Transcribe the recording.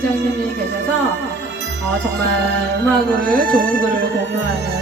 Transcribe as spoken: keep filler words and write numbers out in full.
부장님이 계셔서 어, 정말 음악을 좋은 글을 공유하는.